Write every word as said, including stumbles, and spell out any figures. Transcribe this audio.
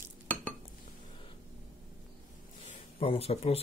Vamos a proceder.